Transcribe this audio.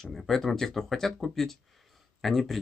Поэтому те, кто хотят купить, они